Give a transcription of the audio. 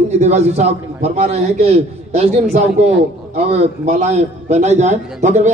देवासी साहब फरमा रहे हैं कि एसडीएम साहब को अब मालाएं पहनाई जाएं, तो।